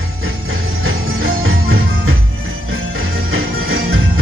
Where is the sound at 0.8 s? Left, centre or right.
Right.